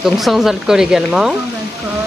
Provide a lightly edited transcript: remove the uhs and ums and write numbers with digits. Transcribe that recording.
Donc sans alcool également. Sans alcool.